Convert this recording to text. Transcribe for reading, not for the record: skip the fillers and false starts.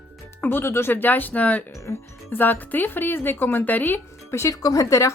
Буду дуже вдячна за актив різний, коментарі. Пишіть в коментарях.